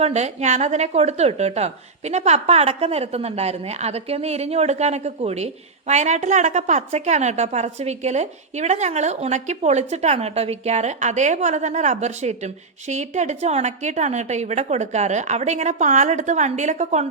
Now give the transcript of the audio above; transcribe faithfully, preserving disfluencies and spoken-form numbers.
കൊണ്ട് ഞാനതിനെ കൊടുത്തു വിട്ടു കേട്ടോ. പിന്നെ പപ്പ അടക്ക നിരത്തുന്നുണ്ടായിരുന്നേ, അതൊക്കെ ഒന്ന് എരിഞ്ഞു കൊടുക്കാനൊക്കെ കൂടി. വയനാട്ടിൽ അടക്ക പച്ചക്കാണ് കേട്ടോ പറിച്ച് വിൽക്കല്. ഇവിടെ ഞങ്ങൾ ഉണക്കി പൊളിച്ചിട്ടാണ് കേട്ടോ വിൽക്കാറ്. അതേപോലെ തന്നെ റബ്ബർ ഷീറ്റും ഷീറ്റ് അടിച്ച് ഉണക്കിയിട്ടാണ് കേട്ടോ ഇവിടെ കൊടുക്കാറ്. അവിടെ ഇങ്ങനെ പാലെടുത്ത് വണ്ടിയിലൊക്കെ കൊണ്ട്.